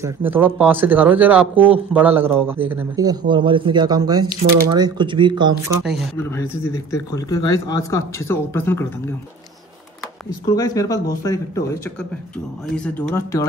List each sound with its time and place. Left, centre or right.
0.0 s speech: centre
5.9 s speech: centre
10.5 s speech: centre